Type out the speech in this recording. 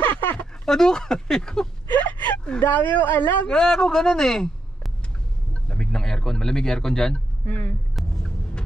Ano ka? Dami mo alam. Gago, ganun eh. Lamig ng aircon. Malamig aircon dyan.